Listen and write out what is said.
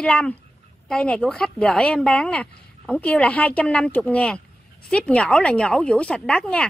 Cây này của khách gửi em bán nè. Ông kêu là 250 ngàn. Ship nhỏ là nhỏ vũ sạch đất nha.